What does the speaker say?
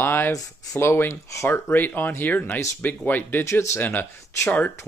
Live flowing heart rate on here, nice big white digits, and a chart,